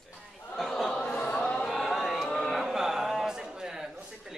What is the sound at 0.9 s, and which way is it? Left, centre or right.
Speech, centre.